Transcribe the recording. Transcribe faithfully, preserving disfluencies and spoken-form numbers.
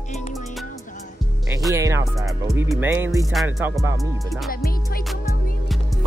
And you ain't outside. And he ain't outside, bro. He be mainly trying to talk about me, but nah. Like me,